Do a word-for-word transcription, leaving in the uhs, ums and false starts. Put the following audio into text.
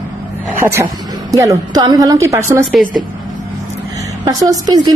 আচ্ছা, গেল। তো আমি ভাবলাম কি পার্সোনাল স্পেস দিই, পার্সোনাল স্পেস।